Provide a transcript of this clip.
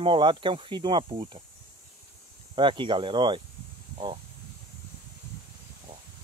Molado que é um filho de uma puta. Olha aqui, galera, olha. Ó. Ó.